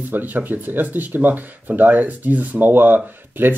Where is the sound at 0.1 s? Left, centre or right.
Right.